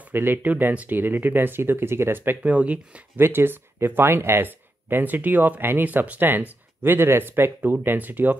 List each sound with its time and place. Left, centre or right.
0.1 s speech: right
2.4 s speech: right
3.2 s speech: right